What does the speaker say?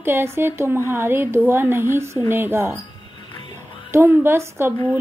कैसे तुम्हारी दुआ नहीं सुनेगा? तुम बस कबूल।